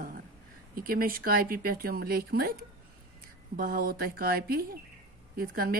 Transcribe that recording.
یہِ کیٛاہ مےٚ چھِ کاپی پٮ۪ٹھ یِم لیکھمٕتۍ، بہٕ ہاوو تۄہہِ کاپی۔ یِتھ کٔنۍ مےٚ۔